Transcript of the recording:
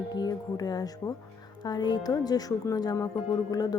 গিয়ে ঘুরে আসবো। আর এই তো যে শুকনো জামা কাপড়গুলো।